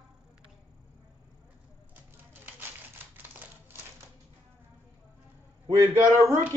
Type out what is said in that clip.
We've got a rookie.